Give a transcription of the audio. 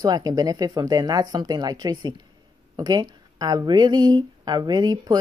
So I can benefit from them, not something like Tracy. Okay? I really put